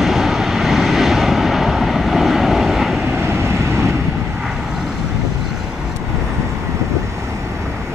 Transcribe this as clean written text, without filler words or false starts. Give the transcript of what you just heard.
(no speech)